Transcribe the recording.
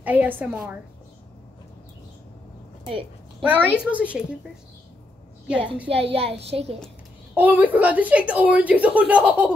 ASMR. Wait, aren't you supposed to shake it first? Yeah, shake it. Oh, we forgot to shake the orange juice. Oh no!